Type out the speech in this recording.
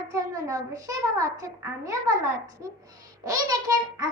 আছেন? অবশ্যই ভালো আছেন, আমিও ভালো আছি। এই দেখেন।